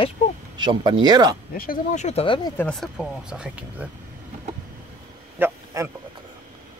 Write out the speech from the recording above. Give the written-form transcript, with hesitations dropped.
יש פה? שמפניירה. יש איזה משהו, תראה לי, תנסה פה לשחק עם זה. לא, אין פה מקרר.